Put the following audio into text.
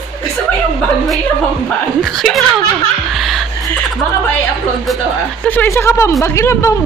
Gusto mo yung bag? May lamang bag. Kaya Baka ma-upload ko to ah. Tapos may isa ka pang bag. Ilan bang